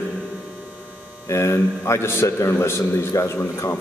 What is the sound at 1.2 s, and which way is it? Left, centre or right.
A man's voice, left.